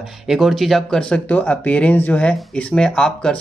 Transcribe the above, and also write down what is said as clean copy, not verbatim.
एक और चीज़ आप कर सकते हो, अपीयरेंस जो है इसमें आप कर